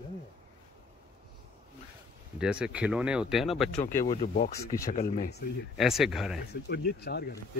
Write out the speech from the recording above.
जैसे खिलौने होते हैं ना बच्चों के, वो जो बॉक्स की शक्ल में, ऐसे घर हैं। और ये चार घर हैं।